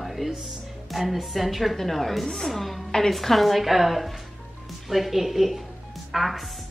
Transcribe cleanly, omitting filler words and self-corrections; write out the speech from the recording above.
Nose and the center of the nose. Oh. And it's kind of like a, like it acts.